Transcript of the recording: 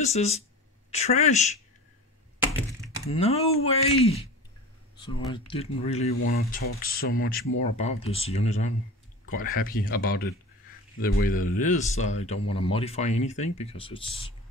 This is trash. No way. So I didn't really want to talk so much more about this unit. I'm quite happy about it the way that it is. I don't want to modify anything because it's